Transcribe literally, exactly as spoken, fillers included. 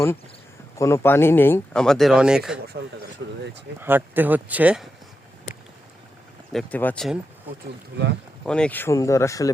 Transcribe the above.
কোনো পানি নেই, আমাদের অনেক হাঁটতে হচ্ছে। দেখতে পাচ্ছেন প্রচুর ধুলা, অনেক সুন্দর আসলে।